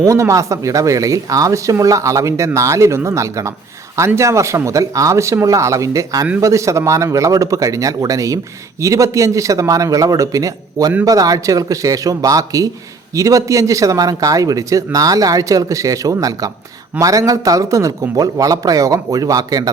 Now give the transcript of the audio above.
3 മാസം ഇടവേളയിൽ ആവശ്യമുള്ള അളവിൻ്റെ 1/4 നൽകണം. അഞ്ചാം വർഷം മുതൽ ആവശ്യമുള്ള അളവിൻ്റെ 50% വിളവെടുപ്പ് കഴിഞ്ഞാൽ ഉടനെയും 25% വിളവെടുപ്പിന് 9 ആഴ്ചകൾക്ക് ശേഷവും ബാക്കി 25% കായ് പിടിച്ച് 4 ആഴ്ചകൾക്ക് ശേഷവും നൽകാം. മരങ്ങൾ തളിർത്തു നിൽക്കുമ്പോൾ വളപ്രയോഗം ഒഴിവാക്കേണ്ടതാണ്.